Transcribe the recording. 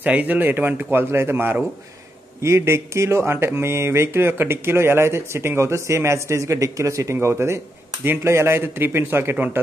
సైజులో ఎటువంటి కొలతలు అయితే మారవు. ఈ డిక్కీలో అంటే మీ వెహికల్ యొక్క డిక్కీలో ఎలా అయితే సిట్టింగ్ అవుతుందో same as it ఈజ్గా డిక్కీలో sitting అవుతుంది. దీంట్లో ఎలా అయితే 3 పిన్ సాకెట్ ఉంటుందో.